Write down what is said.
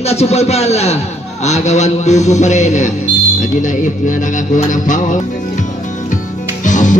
Supalpal. Agawan buko pa rin. Adinaip na nakakuha ng foul.